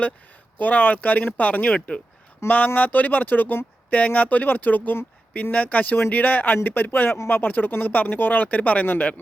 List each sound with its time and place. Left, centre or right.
0.6 s speech: left